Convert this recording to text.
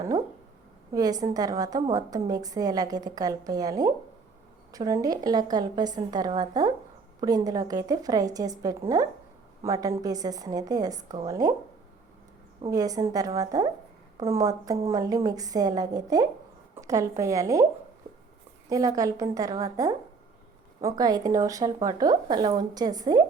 వేసిన తర్వాత మొత్తం మిక్స్ ఎలాగైతే కలిపేయాలి. చూడండి, ఇలా కలిపేసిన తర్వాత ఇప్పుడు ఇందులోకి అయితే ఫ్రై చేసి పెట్టిన మటన్ పీసెస్ని అయితే వేసుకోవాలి. వేసిన తర్వాత ఇప్పుడు మొత్తం మళ్ళీ మిక్స్ అయ్యేలాగైతే కలిపేయాలి. ఇలా కలిపిన తర్వాత ఒక 5 నిమిషాల పాటు అలా ఉంచేసి.